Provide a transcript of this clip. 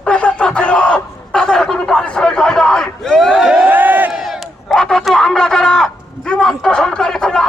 ছিল তাদের কোনো পানিশমেন্ট হয় নাই। অথচ আমরা যারা দ্বিমত পোষণকারী ছিলাম।